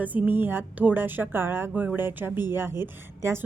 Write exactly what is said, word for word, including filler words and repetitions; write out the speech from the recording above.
मी यात थोड्याशा काळा घेवड्याच्या बिया आहेत त्या.